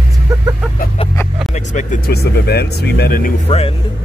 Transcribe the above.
Unexpected twist of events, we met a new friend.